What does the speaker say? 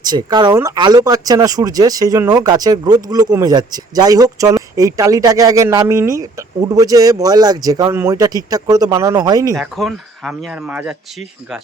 কারণ আলো পাচ্ছে না সূর্যের, সেই জন্য গাছের গ্রোথগুলো কমে যাচ্ছে। যাই হোক, চলো এই টালিটাকে আগে নামিয়ে নিই। উঠবো যে ভয় লাগছে, কারণ মইটা ঠিকঠাক করে তো বানানো হয়নি। এখন আমি আর মা যাচ্ছি গাছ।